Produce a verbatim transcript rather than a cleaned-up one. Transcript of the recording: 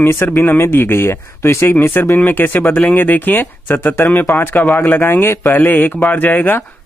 मिश्र भिन्न हमें दी गई है। तो इसे मिश्र भिन्न में कैसे बदलेंगे, देखिए सतहत्तर में पांच का भाग लगाएंगे, पहले एक बार जाएगा।